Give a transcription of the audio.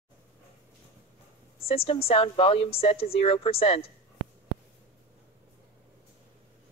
System sound volume set to 0%.